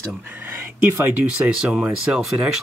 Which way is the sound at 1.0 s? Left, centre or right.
Right.